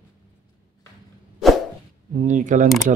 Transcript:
Ini kalian bisa